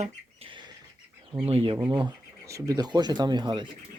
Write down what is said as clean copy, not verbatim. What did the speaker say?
Воно є, воно собі де хоче, там і гадить.